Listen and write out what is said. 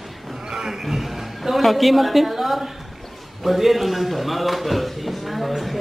Aquí, Martín. Pues bien, no me he enfermado, pero sí.